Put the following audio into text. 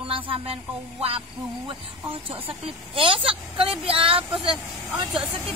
Nang sampean kuwabu ojo seklip. Seklip ya apa sih? Ojo skip.